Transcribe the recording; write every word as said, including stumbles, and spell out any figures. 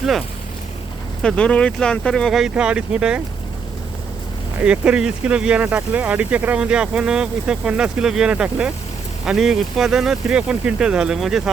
तर दोन ओळीतलं अंतर बघा इथं अडीच फूट आहे. एकरी वीस किलो बियाणं टाकलं. अडीच एकरामध्ये आपण इथं पन्नास किलो बियाणं टाकलं आणि उत्पादन त्रेपन्न क्विंटल झालं, म्हणजे.